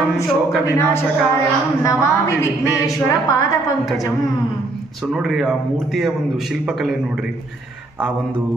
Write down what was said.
ಶೋಕ ವಿನಾಶಕಾರಣಂ ನಮಾಮಿ ವಿಘ್ನೇಶ್ವರ ಪಾದ ಪಂಕಜಂ. ಸೊ ನೋಡ್ರಿ, ಆ ಮೂರ್ತಿಯ ಒಂದು ಶಿಲ್ಪಕಲೆ ನೋಡ್ರಿ, ಆ ಒಂದು.